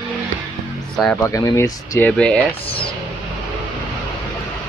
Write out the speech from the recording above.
Saya pakai mimis JBS.